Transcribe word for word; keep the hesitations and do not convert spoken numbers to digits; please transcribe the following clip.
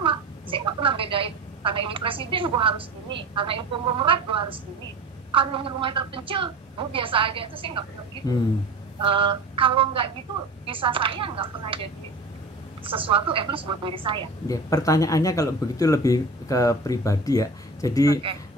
Saya nggak pernah bedain karena ini presiden gue harus gini, karena ini konglomerat gue harus gini, karena ini rumah terpencil gue biasa aja. Itu saya nggak pernah gitu. Hmm. Uh, kalau nggak gitu bisa saya nggak pernah jadi sesuatu at least buat diri saya. Ya, pertanyaannya kalau begitu lebih ke pribadi ya. Jadi okay.